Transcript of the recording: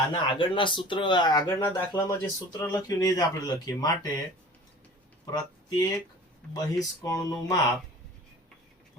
આના આગળના સૂત્ર, આગળના દાખલામાં જે સૂત્ર લખ્યું ને એ જ આપણે લખીએ. માટે પ્રત્યેક બહિષ્કોણનું માપ.